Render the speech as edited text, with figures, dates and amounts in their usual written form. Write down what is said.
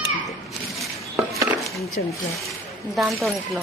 అంతే. కొంచెం ఇట్లా. దాంతో ఇట్లా.